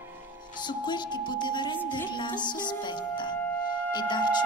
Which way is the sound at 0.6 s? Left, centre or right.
Centre.